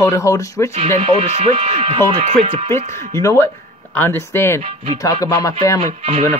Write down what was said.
Hold the switch, and then hold the switch, hold the crucifix. You know what? I understand. If you talk about my family, I'm gonna